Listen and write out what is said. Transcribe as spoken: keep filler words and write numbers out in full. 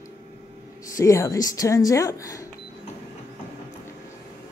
See how this turns out.